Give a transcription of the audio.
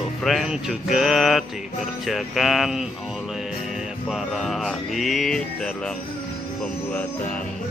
Frame juga dikerjakan oleh para ahli dalam pembuatan.